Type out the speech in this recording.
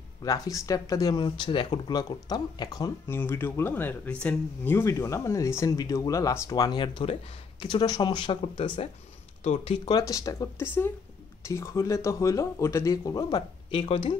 Graphics ট্যাবটা দিয়ে আমি হচ্ছে রেকর্ডগুলো করতাম। এখন নিউ ভিডিওগুলো, মানে recent new video না, মানে রিসেন্ট ভিডিওগুলো লাস্ট 1 ইয়ার ধরে কিছুটা সমস্যা করতেছে, তো ঠিক করার চেষ্টা করতেছি। ঠিক হইলে তো হইলো, ওটা দিয়ে করবো, বাট এই কদিন।